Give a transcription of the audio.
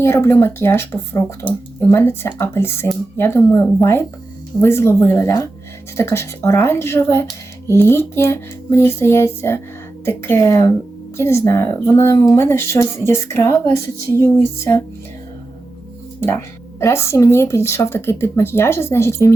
Я роблю макіяж по фрукту, і в мене це апельсин. Я думаю, вайб ви зловили, да? Це таке щось оранжеве, літнє, мені здається, таке, я не знаю, воно у мене щось яскраве асоціюється. Да. Раз мені підійшов такий тип макіяжу, значить, він.